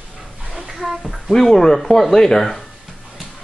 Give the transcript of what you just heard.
We will report later.